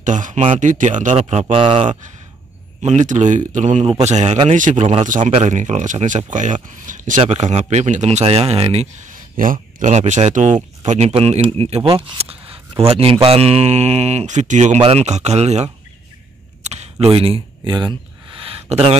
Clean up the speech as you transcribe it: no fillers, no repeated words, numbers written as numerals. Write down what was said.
Udah mati di antara berapa menit loh teman-teman, lupa saya. Kan ini 1800 ampere ini kalau nggak salah. Ini saya buka ya. Ini saya pegang HP punya teman saya ya ini ya. Karena HP saya itu buat nyimpen apa? Buat nyimpan video kemarin gagal ya. Loh ini ya kan. Keterangan.